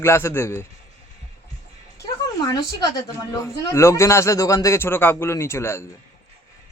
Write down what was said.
গ্লাসে দেবে। কিরকম মানসিকতা তোমার, লোকজন। লোকজন আসলে দোকান থেকে ছোট কাপগুলো নিয়ে চলে আসবে।